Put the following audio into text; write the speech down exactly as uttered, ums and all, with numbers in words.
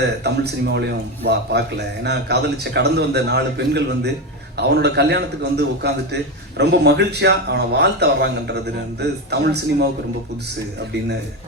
தமிழ் சினிமாவிலையும் வா பார்க்கல. ஏன்னா காதலிச்ச கடந்து வந்த நாலு பெண்கள் வந்து அவனோட கல்யாணத்துக்கு வந்து உட்காந்துட்டு ரொம்ப மகிழ்ச்சியா அவனை வாழ்த்த வர்றாங்கன்றது வந்து தமிழ் சினிமாவுக்கு ரொம்ப புதுசு அப்படின்னு.